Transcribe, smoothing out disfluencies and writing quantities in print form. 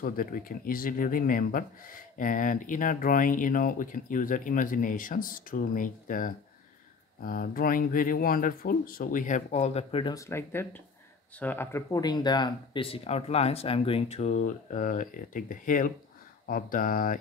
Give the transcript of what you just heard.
So that we can easily remember. And in our drawing, you know, we can use our imaginations to make the drawing very wonderful. So we have all the freedoms like that. So after putting the basic outlines, I'm going to take the help of the